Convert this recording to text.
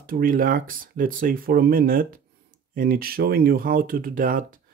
To relax, let's say for a minute, and it's showing you how to do that.